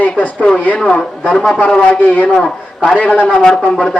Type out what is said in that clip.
ಕಷ್ಟು ಏನು ಧರ್ಮಪರವಾಗಿ ಏನು ಕಾರ್ಯಗಳನ್ನ ಮಾಡ್ಕೊಂಡ್ ಬರ್ತಾ.